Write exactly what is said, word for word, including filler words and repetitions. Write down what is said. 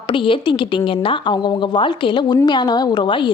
அப்படி ஏற்றிக்கிட்டீங்கன்னா அவங்க உங்கள் வாழ்க்கையில் உண்மையான உறவாக.